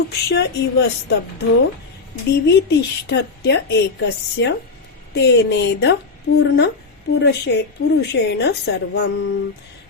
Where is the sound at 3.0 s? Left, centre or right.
Left.